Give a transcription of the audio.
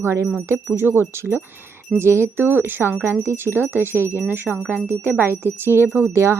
ঘরের মধ্যে পুজো করছিল। যেহেতু সংক্রান্তি ছিল, তো সেই জন্য সংক্রান্তিতে বাড়িতে চিঁড়ে ভোগ দেওয়া।